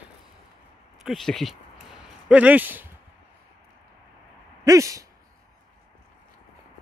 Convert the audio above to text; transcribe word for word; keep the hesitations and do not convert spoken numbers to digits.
Good sticky. Where's Loose? Loose!